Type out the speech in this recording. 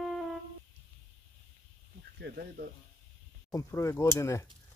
Nakon prve godine.